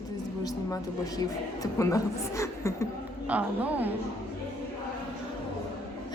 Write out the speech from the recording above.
Ти будеш знімати лохів, типу нас. А, ну.